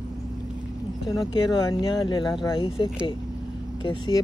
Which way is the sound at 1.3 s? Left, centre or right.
Centre.